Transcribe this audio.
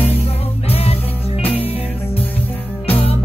Romantic dreams.